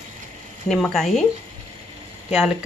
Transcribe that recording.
నిమ్మకాయ, యాలక్కాయ.